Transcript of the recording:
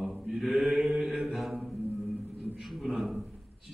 미래에 대한 어떤 충분한.